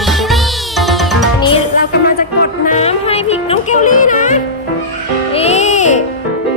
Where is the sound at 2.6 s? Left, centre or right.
Left.